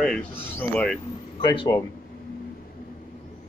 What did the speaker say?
Right, this is no light. Thanks, Walden.